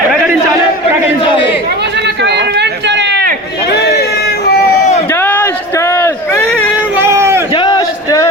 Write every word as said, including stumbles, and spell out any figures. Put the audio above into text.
ప్రకటించాలి, ప్రకటించాలి. Justice, justice.